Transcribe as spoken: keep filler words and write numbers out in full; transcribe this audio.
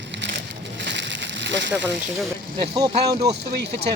Mostra con el They're four pound or three for ten.